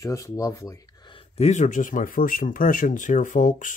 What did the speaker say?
Just lovely. These are just my first impressions here, folks.